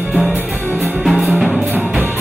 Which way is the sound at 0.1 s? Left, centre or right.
Centre.